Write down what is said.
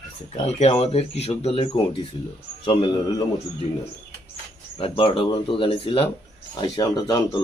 আচ্ছা, কালকে আমাদের কৃষক দলের কমিটি ছিল, সম্মেলন হলো মসুদ্দিন। রাত 12টা পর্যন্ত ওখানে ছিলাম। আইসে আমরা জামতলা।